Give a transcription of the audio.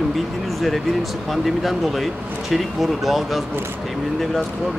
Bildiğiniz üzere birincisi pandemiden dolayı çelik boru, doğalgaz borusu temininde biraz problem.